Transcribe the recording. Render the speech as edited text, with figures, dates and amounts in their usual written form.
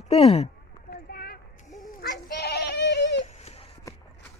हैं।